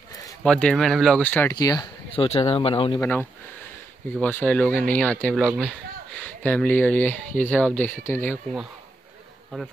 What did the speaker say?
बहुत देर में मैंने व्लॉग स्टार्ट किया, सोचा था मैं बनाऊँ नहीं बनाऊँ, क्योंकि बहुत सारे लोग हैं नहीं आते हैं व्लॉग में, फैमिली। और ये सब आप देख सकते हैं, देखो कुआँ हमें।